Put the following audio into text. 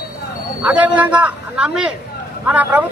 అదేవిధంగా నమ్మి మన ప్రభుత్వ.